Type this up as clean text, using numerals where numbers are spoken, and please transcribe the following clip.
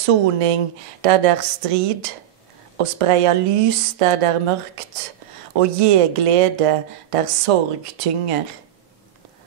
Forsoning der det er strid, og spreia lys der det er mørkt, og gje glede der sorg tynger.